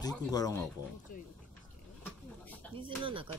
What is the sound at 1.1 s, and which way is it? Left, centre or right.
Speech, left.